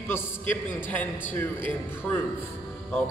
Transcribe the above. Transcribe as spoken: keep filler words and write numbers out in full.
People skipping tend to improve.